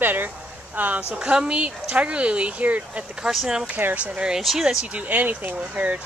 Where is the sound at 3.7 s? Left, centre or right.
Right.